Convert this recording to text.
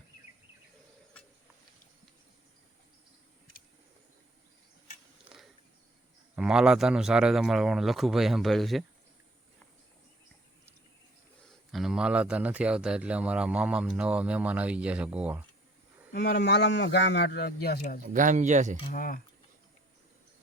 માલાતાનું સારે અમારા લખુભાઈ સંભાળ્યું છે અને માલાતા નથી આવતા એટલે અમારા મામા નવા મહેમાન આવી ગયા છે ગોવાળ. અમારા માલામાં ગામ આટલા ગયા છે આજે. ગામ ગયા છે. હા.